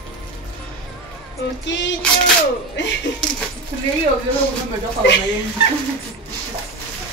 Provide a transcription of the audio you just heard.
Okinyo. Ndio hiyo ovyo ovyo umetoka mama yenu.